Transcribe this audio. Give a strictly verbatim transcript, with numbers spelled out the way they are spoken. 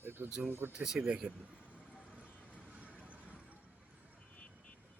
একটু জুম করতেছি, দেখেন।